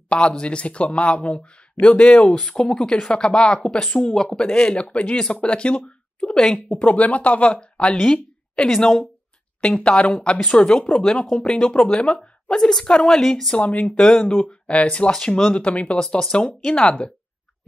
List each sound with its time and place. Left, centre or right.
0.1 s speech: left
5.9 s a sound: left
6.4 s speech: centre
6.8 s a woman's voice: left; by 11.7 s centre
12.0 s speech: left
12.5 s speech: centre
13.1 s speech: centre
13.6 s speech: left
13.9 s speech: centre
15.0 s speech: centre
15.6 s speech: left
15.9 s speech: centre